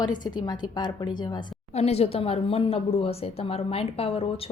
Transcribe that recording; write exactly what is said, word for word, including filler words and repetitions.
પરિસ્થિતિમાંથી પાર પડી જવાશે. અને જો તમારું મન નબળું હશે, તમારો માઇન્ડ પાવર ઓછો.